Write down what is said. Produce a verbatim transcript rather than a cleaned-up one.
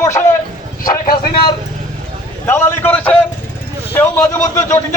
বসে শেখ হাসিনার দালালি করেছেন, কেউ মাঝে মধ্যে জটিল।